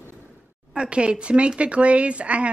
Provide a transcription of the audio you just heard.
Okay, to make the glaze, I have